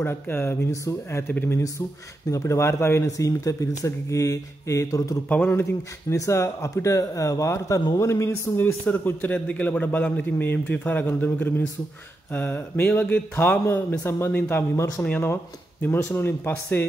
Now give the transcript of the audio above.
ගොඩක් මිනිස්සු ඈත පිට මිනිස්සු. ඉතින් අපිට වාර්තා වෙන සීමිත පිරිසකගේ ඒ තොරතුරු පමණනේ. ඉතින් ඒ නිසා අපිට වාර්තා නොවන මිනිස්සුන්ගේ විස්තර කොච්චර ඇද්ද කියලා පොඩ්ඩක් බලන්න. ඉතින් මේ M2 හරහා ගනුදෙනු කරන මිනිස්සු මේ වගේ තාම මේ සම්බන්ධයෙන් තාම විමර්ශන යනවා. විමර්ශන වලින් පස්සේ.